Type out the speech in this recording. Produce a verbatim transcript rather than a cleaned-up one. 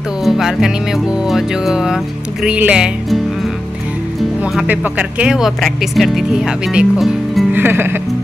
तो बालकनी में वो जो ग्रिल है वहाँ पे पकड़ के वो प्रैक्टिस करती थी। अभी देखो।